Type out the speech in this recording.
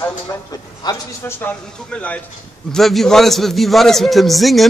Einen Moment bitte. Habe ich nicht verstanden, tut mir leid. Wie war das mit dem Singen?